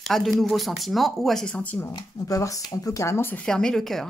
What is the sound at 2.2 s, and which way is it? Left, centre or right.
Speech, left.